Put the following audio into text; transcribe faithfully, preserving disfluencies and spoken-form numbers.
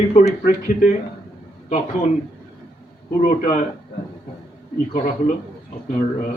এই পরিপ্রেক্ষিতে তখন পুরোটা ই করা হলো আপনার।